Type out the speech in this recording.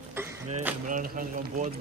मैं इमरान खान का बहुत।